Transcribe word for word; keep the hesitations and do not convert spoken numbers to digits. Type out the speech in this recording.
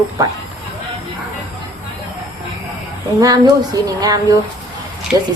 ลูกปัด งามอยู่สีนี่งามอยู่ เดี๋ยวสิ